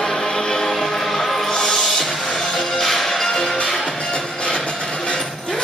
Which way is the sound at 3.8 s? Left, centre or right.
Left.